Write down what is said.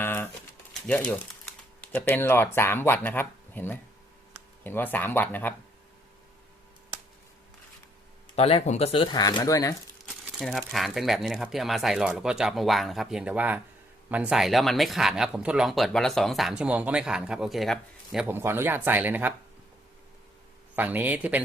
เยอะอยู่ จะเป็นหลอด 3 วัตต์นะครับ เห็นไหม เห็นว่า 3 วัตต์นะครับ ตอนแรกผมก็ซื้อฐานมาด้วยนะ นี่นะครับ ฐานเป็นแบบนี้นะครับ ที่เอามาใส่หลอดแล้วก็จะเอามาวางนะครับ เพียงแต่ว่ามันใส่แล้วมันไม่ขาดนะครับ ผมทดลองเปิดวันละ2-3 ชั่วโมงก็ไม่ขาดครับ โอเคครับ เดี๋ยวผมขออนุญาตใส่เลยนะครับ ฝั่งนี้ที่เป็น